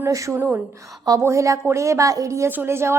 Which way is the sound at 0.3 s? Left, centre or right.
Right.